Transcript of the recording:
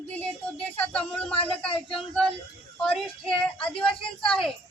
दिले तो देशाचा मूळ मालक आहे. जंगल, फॉरेस्ट हे आदिवासींचं आहे.